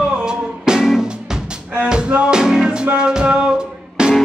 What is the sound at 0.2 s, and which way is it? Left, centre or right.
Music, centre.